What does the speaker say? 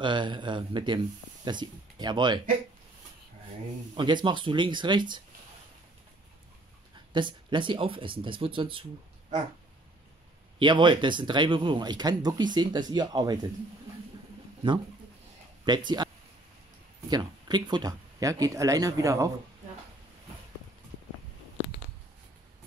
Mit dem, dass sie, jawohl. Hey. Und jetzt machst du links, rechts. Das, lass sie aufessen, das wird sonst zu. Ah. Jawohl, das sind drei Berührungen. Ich kann wirklich sehen, dass ihr arbeitet. Na? Bleibt sie an. Genau, kriegt Futter. Ja, geht alleine wieder rauf. Ja.